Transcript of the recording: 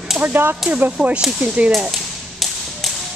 Her doctor before she can do that.